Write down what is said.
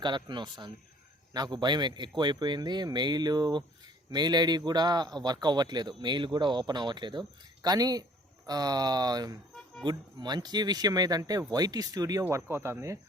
Correct వస్తుంది. నాకు భయం ఎక్కువ అయిపోయింది. మెయిల్ ఐడి కూడా వర్క్ అవ్వట్లేదు, మెయిల్ కూడా ఓపెన్ అవ్వట్లేదు. కానీ మంచి విషయం ఏదంటే YT studio work అవుతుంది.